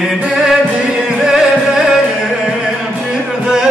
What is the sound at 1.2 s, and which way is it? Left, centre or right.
Music, centre.